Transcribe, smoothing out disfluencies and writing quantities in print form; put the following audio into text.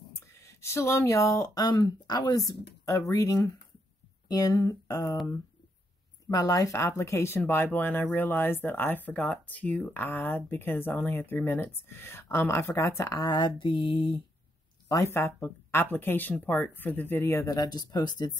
Shalom, y'all. I was reading in my Life Application Bible, and I realized that I forgot to add, because I only had 3 minutes, I forgot to add the life application part for the video that I just posted.